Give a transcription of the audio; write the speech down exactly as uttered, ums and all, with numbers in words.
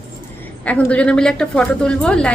এখন দুজনে মিলে একটা ফটো তুলবো।